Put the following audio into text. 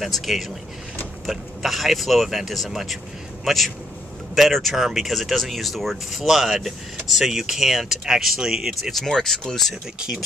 Events occasionally. But the HiFlow event is a much, much better term because it doesn't use the word flood, so you can't actually, it's more exclusive. It keeps